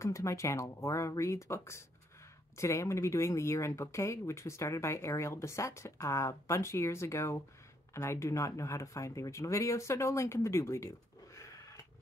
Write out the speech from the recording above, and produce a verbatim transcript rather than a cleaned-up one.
Welcome to my channel, Aura Reads Books. Today I'm going to be doing the year-end book tag, which was started by Ariel Bissett a bunch of years ago, and I do not know how to find the original video, so no link in the doobly-doo.